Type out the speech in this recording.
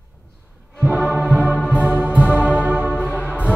(no speech)